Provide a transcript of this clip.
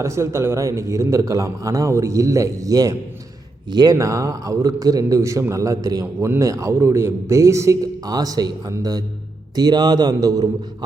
அரசியல் தலைவராக இன்றைக்கி இருந்திருக்கலாம். ஆனால் அவர் இல்லை. ஏன்? ஏன்னா அவருக்கு ரெண்டு விஷயம் நல்லா தெரியும். ஒன்று, அவருடைய பேசிக் ஆசை, அந்த தீராத அந்த ஒரு